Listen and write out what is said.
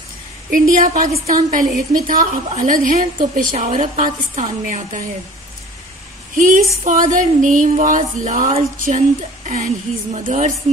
India Pakistan पहले एक में था, अब अलग हैं, तो पेशावर अब पाकिस्तान में आता है। His father name was Lal Chand and his mother's